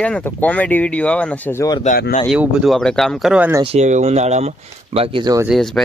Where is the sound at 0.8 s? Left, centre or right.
Left.